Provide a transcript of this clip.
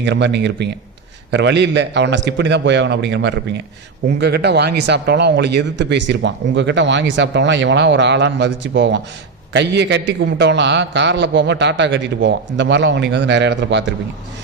மாதிரி நீங்கள் இருப்பீங்க. வேறு வழி இல்லை, அவனை நான் ஸ்கிப் பண்ணி தான் போயாகணும் அப்படிங்கிற மாதிரி இருப்பீங்க. உங்ககிட்ட வாங்கி சாப்பிட்டாலும் அவங்களை எதிர்த்து பேசியிருப்பான். உங்ககிட்ட வாங்கி சாப்பிட்டவங்களாம் எவனா ஒரு ஆளான்னு மதித்து போவான். கையை கட்டி கும்பிட்டவங்களாம் காரில் போகும்போது டாட்டா கட்டிட்டு போவான். இந்த மாதிரிலாம் அவங்க நீங்கள் வந்து நிறைய இடத்துல பார்த்துருப்பீங்க.